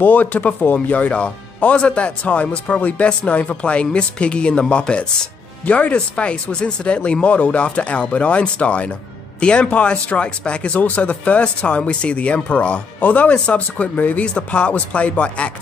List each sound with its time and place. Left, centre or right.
0.0 s speech: left